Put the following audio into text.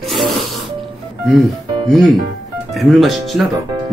해물 맛이 진하다.